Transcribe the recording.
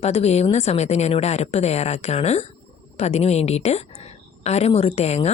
അപ്പോൾ അത് വേവുന്ന സമയത്ത് ഞാനിവിടെ അരപ്പ് തയ്യാറാക്കുകയാണ്. അപ്പോൾ അതിന് വേണ്ടിയിട്ട് അരമുറി തേങ്ങ.